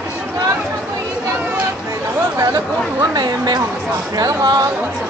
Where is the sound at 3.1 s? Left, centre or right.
Right.